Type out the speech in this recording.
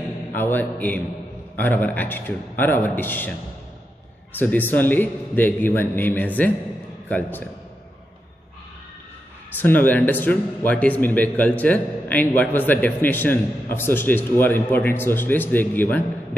Our aim or our attitude or our decision. So this only they given name as a culture. So now we understood what is meant by culture and what was the definition of socialist, who are important socialists they given.